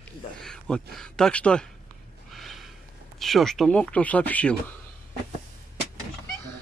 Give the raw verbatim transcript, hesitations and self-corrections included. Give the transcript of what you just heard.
Да. Вот. Так что все, что мог, то сообщил.